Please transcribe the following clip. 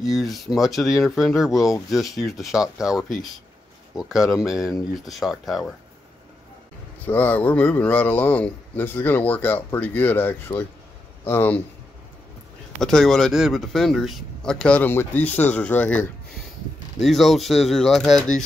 Use much of the inner fender. We'll just use the shock tower piece. We'll cut them and use the shock tower. So all right, we're moving right along. This is going to work out pretty good actually. I'll tell you what I did with the fenders. I cut them with these scissors right here. These old scissors, I've had these